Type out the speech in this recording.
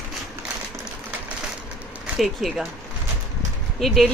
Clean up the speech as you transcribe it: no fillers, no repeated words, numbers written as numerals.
देखिएगा, ये डेली।